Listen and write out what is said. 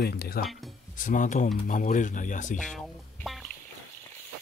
円でさ、スマートフォン守れるなら安いでしょ。